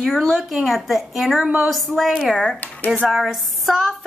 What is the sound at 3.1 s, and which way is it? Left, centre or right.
Speech, centre.